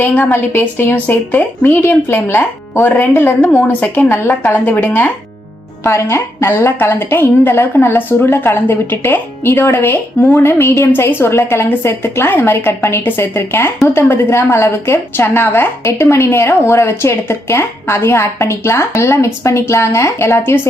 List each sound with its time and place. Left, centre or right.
0.2 s a woman's voice: left
3.6 s a woman's voice: left